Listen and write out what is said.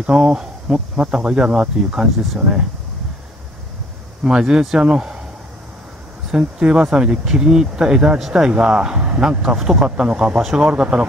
時間を待った方がいいだろうなという感じですよね。まあ、いずれにせよ剪定バサミで切りに行った枝自体がなんか太かったのか場所が悪かったのか。